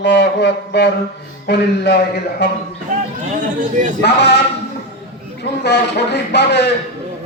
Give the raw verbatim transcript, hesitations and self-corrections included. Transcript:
আল্লাহু আকবার ওয়ালিল্লাহিল হামদ। নামাজ সুন্দর সঠিকভাবে।